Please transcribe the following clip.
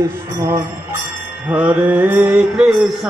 Krishna Hare Krishna.